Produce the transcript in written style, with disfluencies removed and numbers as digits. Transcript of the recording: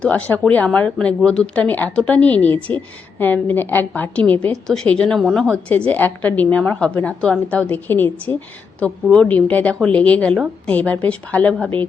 তো আশা করি আমার মানে গুঁড়ো দুধটা আমি এতটা নিয়ে নিয়েছি, মানে এক বাটি মেপে, তো সেই জন্য মনে হচ্ছে যে একটা ডিমে আমার হবে না। তো আমি তাও দেখে নিচ্ছি। তো পুরো ডিমটাই দেখো লেগে গেল। এইবার বেশ ভালোভাবে।